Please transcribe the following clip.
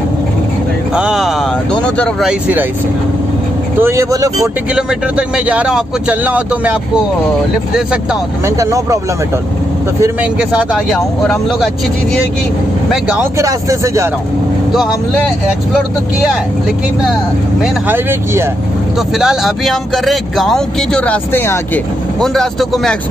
हाँ, दोनों तरफ राइस ही राइस है। तो ये बोले 40 किलोमीटर तक मैं जा रहा हूँ, आपको चलना हो तो मैं आपको लिफ्ट दे सकता हूँ। तो मैंने कहा no problem at all. तो फिर मैं इनके साथ आ गया हूँ। और हम लोग अच्छी चीज़ ये है कि मैं गांव के रास्ते से जा रहा हूँ, तो हमने एक्सप्लोर तो किया है लेकिन मेन हाईवे किया है। तो फिलहाल अभी हम कर रहे हैं गांव के जो रास्ते यहाँ के, उन रास्तों को मैं।